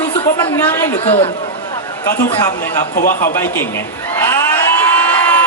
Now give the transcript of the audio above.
รู้สึกว่ามันง่ายเหลือเกิน ก็ทุกคำเลยครับ เพราะว่าเขาใบ้เก่งไง